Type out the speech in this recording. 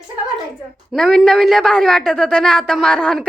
कशाला म्हणायचं? नवीन नवीन लय भारी वाटत होतं ना, आता मारहाण.